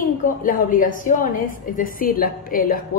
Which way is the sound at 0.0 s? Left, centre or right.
Left.